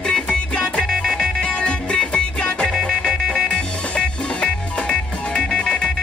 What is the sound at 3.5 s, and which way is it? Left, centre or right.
Music, left.